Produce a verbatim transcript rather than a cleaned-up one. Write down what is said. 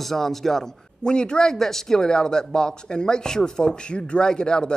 Amazon's got them. When you drag that skillet out of that box, and make sure, folks, you drag it out of that